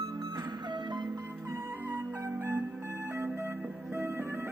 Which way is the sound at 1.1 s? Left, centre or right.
Right.